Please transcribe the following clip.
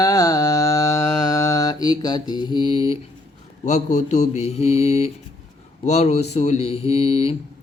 মালাইকাতিহি ওয়া কুতুবিহি ওয়া রুসুলিহি।